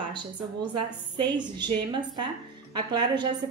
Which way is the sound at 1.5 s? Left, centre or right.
Centre.